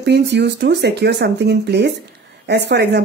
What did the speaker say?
Pins used to secure something in place, as for example.